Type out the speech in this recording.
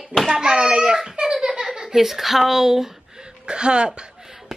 The top not on there yet. His cold cup.